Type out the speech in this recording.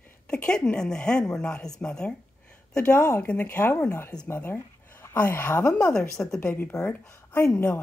The kitten and the hen were not his mother. The dog and the cow were not his mother. "I have a mother," said the baby bird. "I know.